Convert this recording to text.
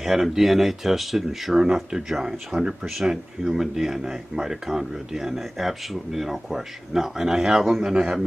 Had them DNA tested, and sure enough, they're giants. 100% human DNA, mitochondrial DNA, absolutely no question. Now, and I have them, and I have them.